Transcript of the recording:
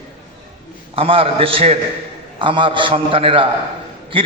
আমার দেশের আমার সন্তানেরা।